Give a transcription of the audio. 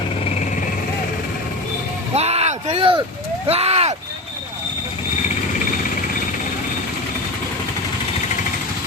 చెయ్యు.